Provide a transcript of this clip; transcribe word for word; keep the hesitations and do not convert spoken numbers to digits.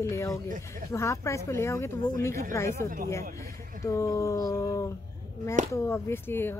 ले आओगे, वो हाफ प्राइस पे ले आओगे तो वो उन्हीं की प्राइस होती है। तो मैं तो ऑब्वियसली।